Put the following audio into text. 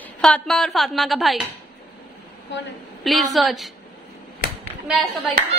फातिमा और फातिमा का भाई। कौन है? Please search. मैं इसका भाई।